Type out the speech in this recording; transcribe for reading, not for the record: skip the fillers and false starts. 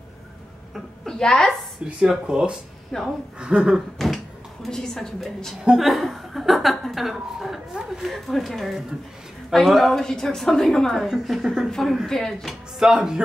Yes? Did you see it up close? No. She's such a bitch. Look at her. I know she took something of mine. Fucking bitch. Stop.